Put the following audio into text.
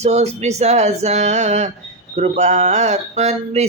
సోస్మి సహసా కృపాత్మన్.